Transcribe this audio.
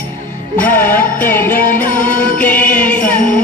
भक्त जनों के।